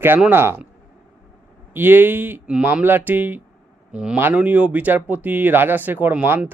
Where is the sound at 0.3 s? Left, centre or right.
Right.